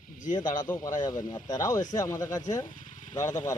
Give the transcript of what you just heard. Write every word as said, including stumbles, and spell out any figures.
গিয়ে দাঁড়াতেও পারা যাবে না, আর তারাও এসে আমাদের কাছে দাঁড়াতে পারবে।